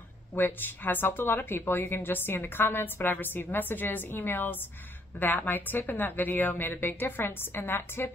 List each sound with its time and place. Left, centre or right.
0.3 s speech: left